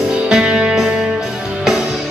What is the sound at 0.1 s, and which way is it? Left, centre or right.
Music, centre.